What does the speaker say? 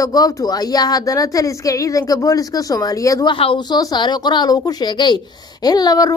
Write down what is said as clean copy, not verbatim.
Goobtu ayaa haddana taliska ciidanka booliska Soomaaliyeed waxa uu soo saaray qoraal uu ku sheegay in laba.